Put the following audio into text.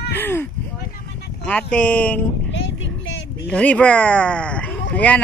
Ating river. Ayan.